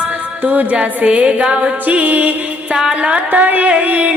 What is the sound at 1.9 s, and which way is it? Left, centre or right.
Music, right.